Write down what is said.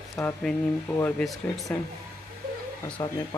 साथ में नींबू और बिस्किट्स हैं और साथ में।